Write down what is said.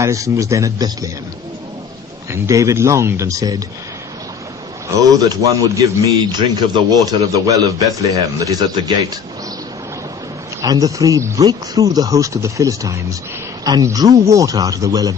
Garrison was then at Bethlehem. And David longed and said, Oh, that one would give me drink of the water of the well of Bethlehem that is at the gate. And the three brake through the host of the Philistines, and drew water out of the well of